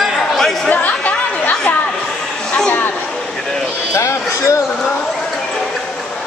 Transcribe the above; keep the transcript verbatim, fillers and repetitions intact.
No, I got it. I got it. I got it. Time for Shirley now.